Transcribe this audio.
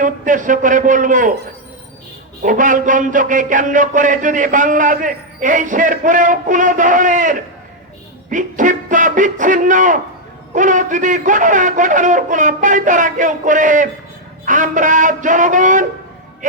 উদ্দেশ্য করে বলবো, গোপালগঞ্জকে কেন্দ্র করে যদি বাংলাদেশ এই শেরপুরেও কোন ধরনের বিক্ষিপ্ত বিচ্ছিন্ন কোন যদি ঘটনা ঘটানোর কোন পায়তারা কেউ করে, আমরা জনগণ।